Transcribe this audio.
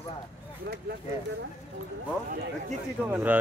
घोड़ा।